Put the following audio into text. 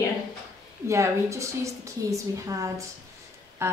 Yeah, we just used the keys we had.